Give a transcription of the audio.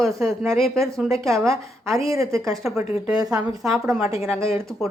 நிறைய பேர் சுண்டைக்காவை அரியறதுக்கு கஷ்டப்பட்டுக்கிட்டு சாப்பிட மாட்டேங்கிறாங்க, எடுத்து போட்டு.